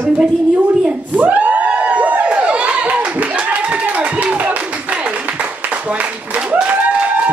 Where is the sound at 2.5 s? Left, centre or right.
Right.